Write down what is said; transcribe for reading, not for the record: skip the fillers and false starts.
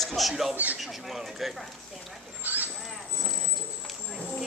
Can shoot all the pictures you want, okay?